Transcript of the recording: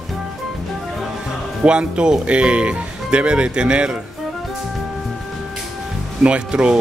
Cuánto debe de tener nuestro